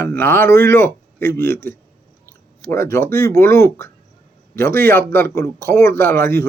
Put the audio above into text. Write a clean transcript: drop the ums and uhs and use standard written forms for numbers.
না রইল এই বিয়েতে। ওরা যতই বলুক, যতই আবদার করুক, খবরদার রাজি।